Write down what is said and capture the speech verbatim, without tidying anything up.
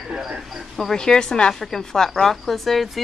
Over here, some African flat rock lizards.